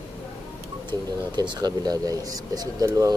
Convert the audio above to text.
Tingnan natin sa kabila guys. Kasi dalawang